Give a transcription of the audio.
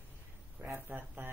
Grab that thing.